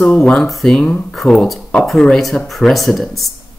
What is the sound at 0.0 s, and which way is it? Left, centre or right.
Speech, centre.